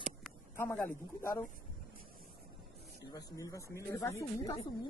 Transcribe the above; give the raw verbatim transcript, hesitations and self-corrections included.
Calma, Galeguinho, cuidado. Ele vai sumir, ele vai sumir, ele vai sumir, tá sumindo.